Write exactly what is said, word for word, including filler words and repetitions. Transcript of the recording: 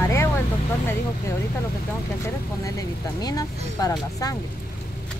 Mareo, el doctor me dijo que ahorita lo que tengo que hacer es ponerle vitaminas para la sangre.